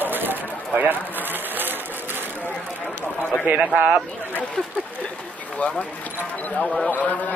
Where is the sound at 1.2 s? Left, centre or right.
Right.